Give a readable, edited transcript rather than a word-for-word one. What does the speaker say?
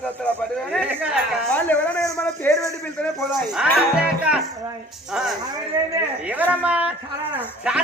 వాళ్ళు ఎవరైనా మన పేరు పెట్టి పిలిస్తేనే పోదాయి. ఎవరమ్మా?